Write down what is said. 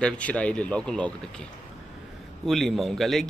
Deve tirar ele logo logo daqui. O limão galeguinho.